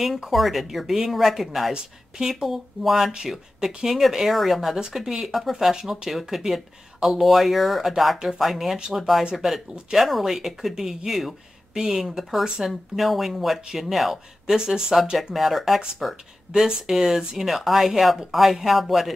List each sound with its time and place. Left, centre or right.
0.0 s speech: centre
11.7 s speech: centre
14.5 s speech: centre
15.3 s speech: centre
17.4 s speech: centre